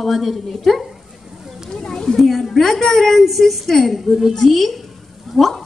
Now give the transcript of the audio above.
How are they related? They are brother and sister, Guruji. What?